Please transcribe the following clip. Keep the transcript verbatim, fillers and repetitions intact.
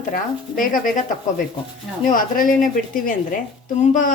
ನಂತರ ಬೇಗ ಬೇಗ ತಕ್ಕೋಬೇಕು. ನೀವು ಅದರಲ್ಲಿನೇ ಬಿಡ್ತೀವಿ ಅಂದರೆ ತುಂಬ.